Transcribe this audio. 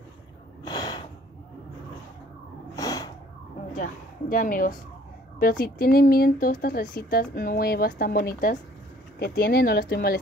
Ya, ya amigos. Pero si tienen, miren todas estas resitas nuevas tan bonitas que tiene, no la estoy molestando.